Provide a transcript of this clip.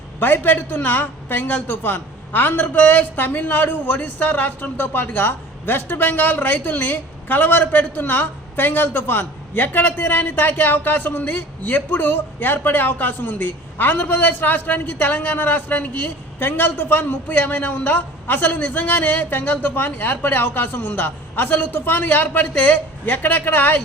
భయపెడుతున్న Fengal తుఫాన్ ఆంధ్రప్రదేశ్, తమిళనాడు, ఒడిశా రాష్ట్రంతో పాటుగా వెస్ట్ బెంగాల్ రైతుల్ని కలవర పెడుతున్న ఫెంగల్ తుఫాన్ ఎక్కడ తీరాన్ని తాకే అవకాశం ఉంది? ఎప్పుడు ఏర్పడే అవకాశం ఉంది? ఆంధ్రప్రదేశ్ రాష్ట్రానికి, తెలంగాణ రాష్ట్రానికి ఫెంగల్ తుఫాన్ ముప్పు ఏమైనా ఉందా? అసలు నిజంగానే ఫెంగల్ తుఫాన్ ఏర్పడే అవకాశం ఉందా? అసలు తుఫాను ఏర్పడితే ఎక్కడెక్కడ